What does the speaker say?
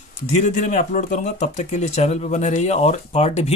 धीरे धीरे मैं अपलोड करूंगा, तब तक के लिए चैनल पे बने रहिए और पार्ट भी।